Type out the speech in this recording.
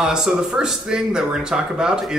So the first thing that we're going to talk about